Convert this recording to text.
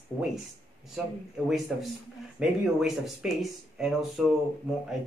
Waste. So a waste of maybe a waste of space, and also more. I